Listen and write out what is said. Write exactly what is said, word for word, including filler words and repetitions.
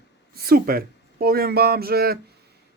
Super. Powiem Wam, że